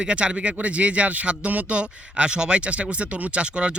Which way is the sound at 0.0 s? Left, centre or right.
Right.